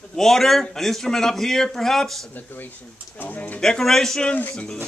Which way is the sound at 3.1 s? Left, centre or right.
Left.